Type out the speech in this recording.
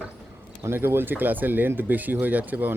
অনেকে বলছে ক্লাসের লেন্থ বেশি হয়ে যাচ্ছে বা।